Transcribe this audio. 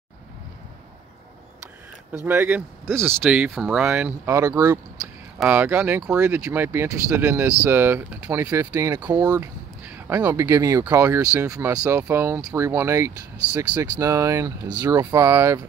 Ms. Megan, this is Steve from Ryan Auto Group. I got an inquiry that you might be interested in this 2015 Accord. I'm going to be giving you a call here soon from my cell phone, 318-669-05.